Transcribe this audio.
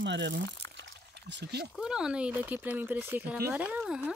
Amarelo, né? Isso aqui? Escurona aí daqui pra mim parecia que era amarela, aham.